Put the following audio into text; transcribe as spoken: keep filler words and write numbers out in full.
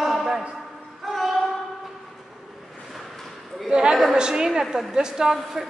Oh, nice. They had the machine at the disc dog.